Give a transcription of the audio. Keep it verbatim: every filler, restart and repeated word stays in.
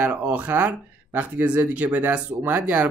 آخر وقتی که z ی که به دست اومد در.